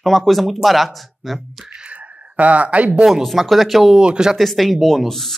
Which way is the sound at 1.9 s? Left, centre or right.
Right.